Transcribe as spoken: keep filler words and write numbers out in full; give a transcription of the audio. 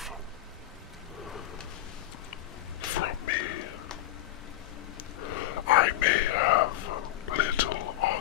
From me. I may have little.